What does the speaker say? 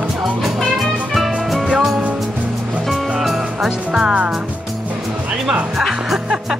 뿅. 맛있다. 맛있다. 아니마.